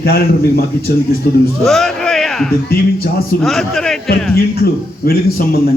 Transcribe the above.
Calendar మీరు మాకు ఇచ్చేందుకు స్తోత్రం. వీటిని దీవించి ఆశీర్వదించి ప్రతి ఇంట్లో వెలుగు సంబంధంగా.